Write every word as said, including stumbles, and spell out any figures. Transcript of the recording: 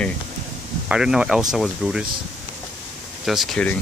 I didn't know Elsa was Buddhist. Just kidding.